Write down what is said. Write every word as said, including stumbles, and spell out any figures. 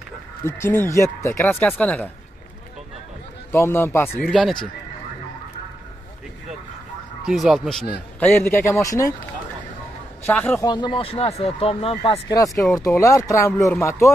ikki ming yetti. Kraskasi qanaqa? Tomdan pasti. Yurganichi? ikki yuz oltmish ming. Qayerdagi aka mashina? Shahrixonni mashinasi, tomdan past kraska o'rtoqlar, tramblyor motor.